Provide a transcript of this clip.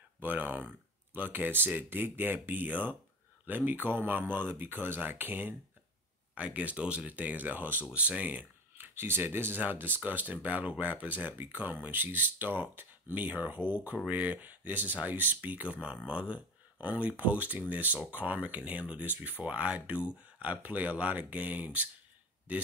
But Luck had said, dig that B up. Let me call my mother because I can. I guess those are the things that Hussle was saying. She said, this is how disgusting battle rappers have become. When she stalked me her whole career, this is how you speak of my mother. Only posting this so karma can handle this before I do. I play a lot of games. This